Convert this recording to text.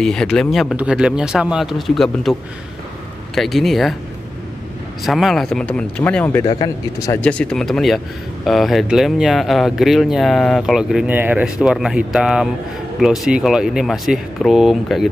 Headlampnya, bentuk headlampnya sama, terus juga bentuk kayak gini ya, sama lah teman-teman. Cuman yang membedakan itu saja sih teman-teman ya, headlampnya, grillnya. Kalau grillnya yang RS itu warna hitam glossy, kalau ini masih chrome kayak gitu.